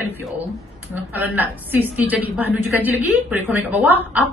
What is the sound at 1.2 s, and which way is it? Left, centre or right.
A man's voice, centre.